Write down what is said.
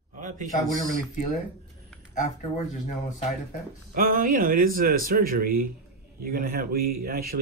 A lot of patients. So I wouldn't really feel it afterwards. There's no side effects. You know, it is a surgery. You're gonna have, we actually.